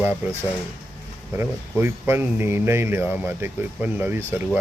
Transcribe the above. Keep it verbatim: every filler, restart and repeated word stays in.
પ્રસંગ, બરાબર, કોઈ પણ નિર્ણય લેવા માટે, કોઈ પણ નવી શરૂઆત.